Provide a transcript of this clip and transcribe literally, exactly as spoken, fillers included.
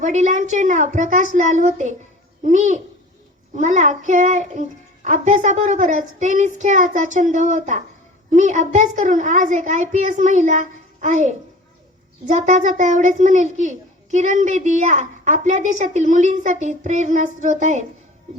वडिलांचे नाव प्रकाशलाल होते. मी मला खेळा अभ्यासाबरोबरच टेनिस खेळाचा छंद होता. मी अभ्यास करून आज एक I P S महिला आहे. जाता जाता एवढेच म्हणेल की किरण बेदी या आपल्या देशातील मुलींसाठी प्रेरणास्रोत आहेत.